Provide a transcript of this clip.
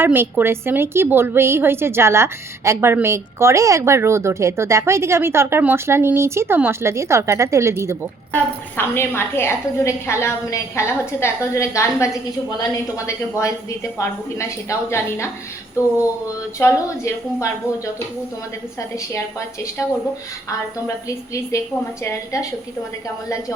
মেঘ করে এসছে, মানে কি বলবো, এই হয়েছে জ্বালা, একবার মেঘ করে একবার রোদ ওঠে। তো দেখো এদিকে আমি তরকার মশলা নিয়ে নিয়েছি, তো মশলা দিয়ে তরকাটা তেলে দিয়ে দেবো। সামনের মাঠে এত জোরে খেলা, মানে খেলা হচ্ছে, তো এত জোরে গান বাজে, কিছু বলার নেই। তোমাদেরকে ভয়েস দিতে পারবো কিনা সেটাও জানি না। তো চলো যেরকম পারবো যতটুকু তোমাদের সাথে শেয়ার করার চেষ্টা করব। আর তোমরা প্লিজ প্লিজ দেখো আমার চ্যানেলটা, সত্যি তোমাদের কেমন লাগছে।